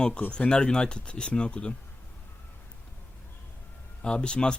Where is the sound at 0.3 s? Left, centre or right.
Centre.